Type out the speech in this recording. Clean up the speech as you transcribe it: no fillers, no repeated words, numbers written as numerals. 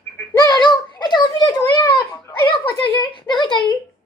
Non, non, non, et t'as envie de trouver et à partager, mais.